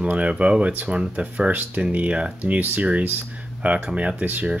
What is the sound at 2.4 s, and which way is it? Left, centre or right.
Speech, right.